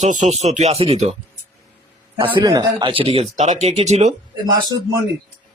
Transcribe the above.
সুস্থ তুই আসিলি তো? আসিলি না? আচ্ছা ঠিক আছে। তারা কে কে ছিল? মাসুদ মনির।